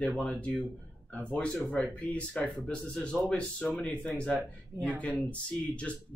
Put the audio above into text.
They want to do voice over IP, Skype for Business. There's always so many things that you can see just